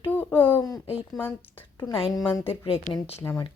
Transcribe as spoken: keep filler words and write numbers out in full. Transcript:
To eight month to nine মান্থের pregnant ছিলাম আর কি।